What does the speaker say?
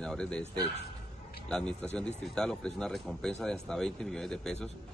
De este hecho. La administración distrital ofrece una recompensa de hasta 20 millones de pesos.